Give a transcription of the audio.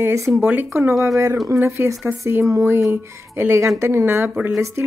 Simbólico, no va a haber una fiesta así muy elegante ni nada por el estilo.